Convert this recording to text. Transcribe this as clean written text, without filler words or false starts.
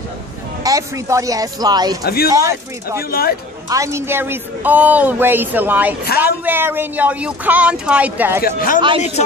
Everybody has lied. Have you lied? Everybody. Have you lied? I mean, there is always a lie. Somewhere in your... You can't hide that. Okay, how many